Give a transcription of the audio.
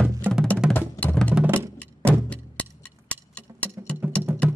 (no speech)